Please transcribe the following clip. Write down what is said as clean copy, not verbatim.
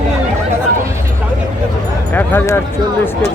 1040 KG.